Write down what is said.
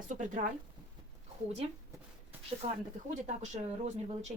Superdry худі. Шикарне таке худі, також розмір величенький.